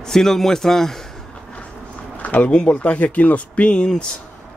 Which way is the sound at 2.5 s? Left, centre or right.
Centre.